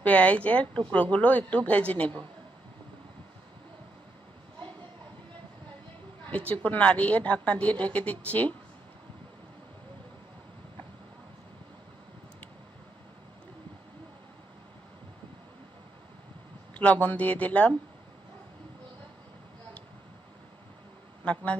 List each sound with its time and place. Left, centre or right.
0.0 s a woman's voice: centre
6.2 s a woman's voice: centre
16.7 s speech: centre